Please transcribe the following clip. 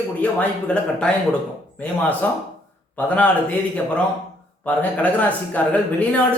கூடிய வாய்ப்புகளை கட்டாயம் கொடுக்கும். மே மாதம் 14 தேதிக்கு அப்புறம் பாருங்கள், கடகராசிக்காரர்கள் வெளிநாடு.